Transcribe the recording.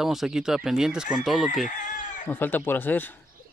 Estamos aquí todavía pendientes con todo lo que nos falta por hacer.